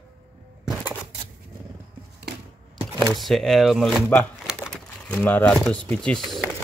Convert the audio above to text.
OCL melimpah 500 pieces.